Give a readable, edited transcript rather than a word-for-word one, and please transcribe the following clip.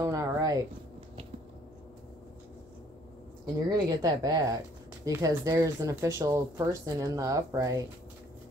Not right. And you're going to get that back because there's an official person in the upright.